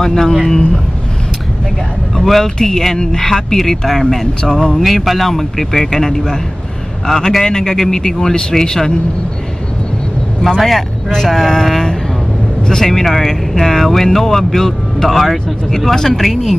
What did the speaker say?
Ng wealthy and happy retirement. So, ngayon pa lang mag-prepare ka na, di ba? Kagaya ng gagamitin kong illustration mamaya sa seminar na when Noah built the ark, it wasn't raining.